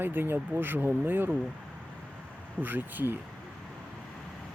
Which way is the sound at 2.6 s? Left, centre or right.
Right.